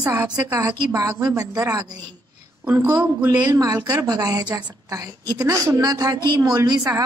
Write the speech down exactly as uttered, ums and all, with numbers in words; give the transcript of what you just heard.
साहब से कहा कि बाग में बंदर आ गए हैं, उनको गुलेल मारकर भगाया जा सकता है। इतना सुनना था कि मौलवी साहब।